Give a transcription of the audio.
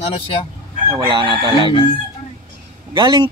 Ano siya. Ay, wala na talaga. Galing.